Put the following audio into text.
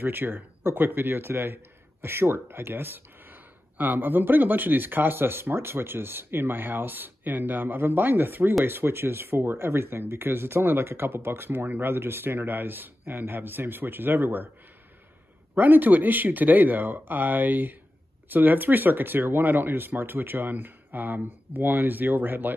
Rich here. Real quick video today, a short, I guess. I've been putting a bunch of these Kasa smart switches in my house, and I've been buying the three-way switches for everything because it's only like a couple bucks more, and I'd rather just standardize and have the same switches everywhere. Ran into an issue today though. So I have three circuits here. One I don't need a smart switch on. One is the overhead light.